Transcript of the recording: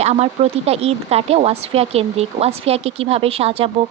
আমার প্রতিটা ঈদ কাটে ওয়াসফিয়া কেন্দ্রিক। ওয়াসফিয়াকে কিভাবে সাজাবো,